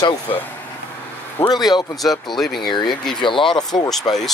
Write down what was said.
Sofa. Really opens up the living area, gives you a lot of floor space.